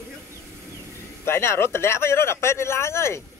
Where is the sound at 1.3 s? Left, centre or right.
Left.